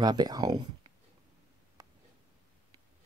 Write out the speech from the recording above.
Rabbit hole.